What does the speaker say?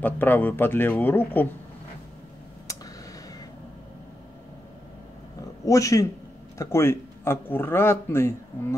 Под правую, под левую руку. Очень такой аккуратный.